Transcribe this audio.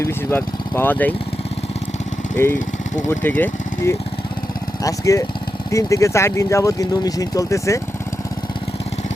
বেশিরভাগ পাওয়া যায় এই পুকুর থেকে। আজকে 3 থেকে 4 দিন যাবৎ কিন্তু মেশিন চলতেছে।